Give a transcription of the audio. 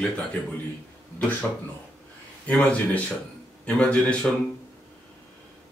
তাকে বলি দুঃস্বপ্ন। ইমাজিনেশন। ইমাজিনেশন।